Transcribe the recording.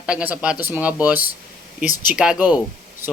Nga sapatos, mga boss, is Chicago. So